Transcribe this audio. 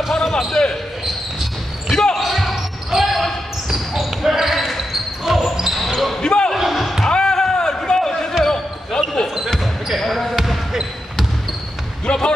파울하면 안 돼. 리바! 리바! 아, 리바! 됐어요. 놔두고. 누나 파울.